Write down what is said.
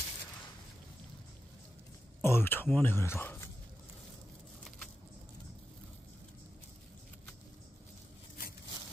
어휴, 참하네, 그래도.